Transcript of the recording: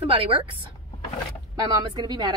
Body Works. My mom is gonna be mad.